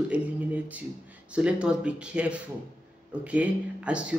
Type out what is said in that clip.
Eliminate you. So let us be careful, okay? As you